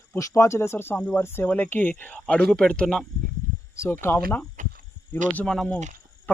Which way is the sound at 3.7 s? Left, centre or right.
Left.